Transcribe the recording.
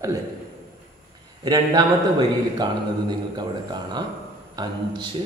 അല്ലേ? രണ്ടാമത്തെ വരിയിൽ കാണുന്നത് നിങ്ങൾക്ക് അവിടെ കാണാം 5.